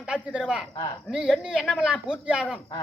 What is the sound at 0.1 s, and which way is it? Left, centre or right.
A man's voice, centre.